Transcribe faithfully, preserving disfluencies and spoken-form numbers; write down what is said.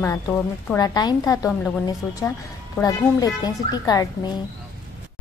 तो थोड़ा टाइम था तो हम लोगों ने सोचा थोड़ा घूम लेते हैं सिटी कार्ट में।